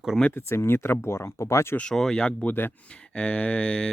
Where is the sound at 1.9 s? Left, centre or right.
Centre.